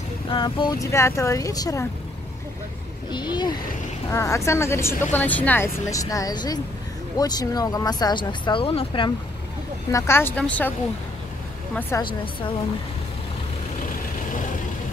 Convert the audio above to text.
8:30 вечера. И Оксана говорит, что только начинается ночная жизнь. Очень много массажных салонов, прям на каждом шагу массажные салоны.